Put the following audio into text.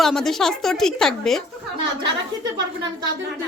আমাদের স্বাস্থ্য ঠিক থাকবে। না, যারা খেতে পারবে না আমি তাদের।